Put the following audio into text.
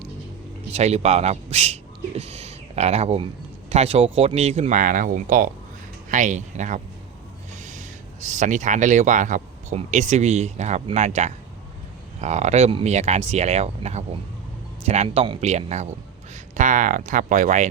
ใช่หรือเปล่านะครับ นะครับผมถ้าโชว์โค้ดนี้ขึ้นมานะครับผมก็ ให้นะครับ สันนิษฐานได้เลยว่านะครับผม SCV นะครับน่าจะ เริ่มมีอาการเสียแล้วนะครับผม ฉะนั้นต้องเปลี่ยนนะครับผม ถ้าปล่อยไว้